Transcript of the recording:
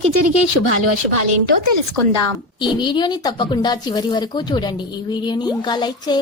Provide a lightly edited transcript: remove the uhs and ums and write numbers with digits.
జరిగే శుభాలు అశుభాలేంటో తెలుసుకుందాం. ఈ వీడియోని తప్పకుండా చివరి వరకు చూడండి. ఈ వీడియోని ఇంకా లైక్.